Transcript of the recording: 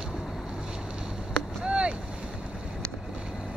Hey!